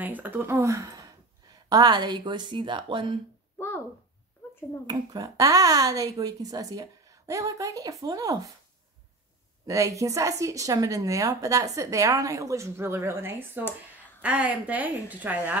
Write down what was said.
Nice. I don't know. Ah, there you go. See that one? Whoa. Oh crap. Ah, there you go. You can sort of see it. Layla, go get your phone off. There, you can sort of see it shimmering there, but that's it there, and it looks really, really nice. So I am dying to try that.